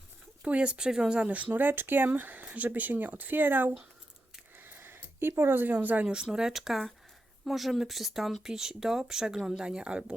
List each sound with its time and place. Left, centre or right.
0.4 s speech: right
1.3 s speech: right
4.5 s a sound: right
5.4 s speech: right
6.3 s speech: centre